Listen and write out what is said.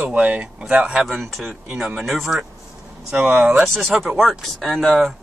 Way without having to, you know, maneuver it. So let's just hope it works, and